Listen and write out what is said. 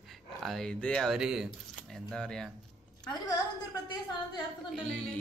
ഇത് അവര് എന്താ പറയാ, അവര് വേറെ എന്തൊരു പ്രത്യേക സാധനം ചേർക്കുന്നുണ്ടല്ലോ.